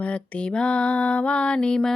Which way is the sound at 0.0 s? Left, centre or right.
Left.